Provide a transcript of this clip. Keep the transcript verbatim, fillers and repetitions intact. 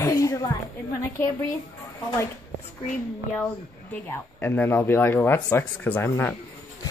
He's alive. And when I can't breathe, I'll like scream, yell, dig out. And then I'll be like, well, that sucks because I'm not.